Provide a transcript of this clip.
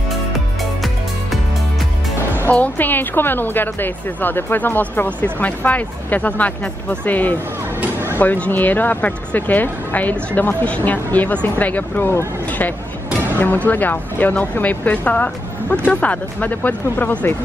Ontem a gente comeu num lugar desses, ó. Depois eu mostro pra vocês como é que faz. Que essas máquinas que você põe o dinheiro, aperta o que você quer, aí eles te dão uma fichinha e aí você entrega pro chefe. É muito legal. Eu não filmei porque eu estava muito cansada, mas depois eu filmo pra vocês.